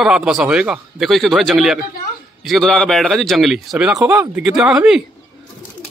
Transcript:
रात बसा होएगा। देखो इसके थोड़े जंगली आके, इसके थोड़ा आके बैठेगा जी जंगली, सभी आँखों का दिक्कत आँख भी।